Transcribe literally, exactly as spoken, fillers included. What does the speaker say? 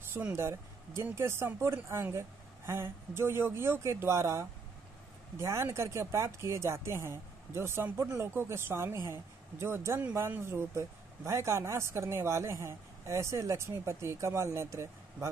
सुंदर, जिनके संपूर्ण अंग हैं, जो योगियों के द्वारा ध्यान करके प्राप्त किए जाते हैं, जो संपूर्ण लोकों के स्वामी हैं, जो जन्म मरण रूप भय का नाश करने वाले हैं, ऐसे लक्ष्मीपति कमल नेत्र।